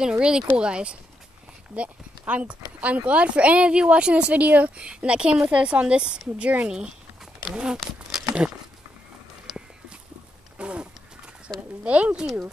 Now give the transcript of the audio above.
Been really cool, guys. I'm glad for any of you watching this video and that came with us on this journey. So thank you.